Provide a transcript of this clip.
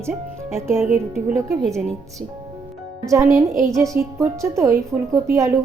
যে একে একে রুটিগুলোকে ভেজে নিচ্ছি। জানেন এই যে শীত পড়ছে তো এই ফুলকপি আলু।